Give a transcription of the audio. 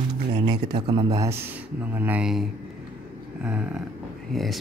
Kali ini kita akan membahas mengenai.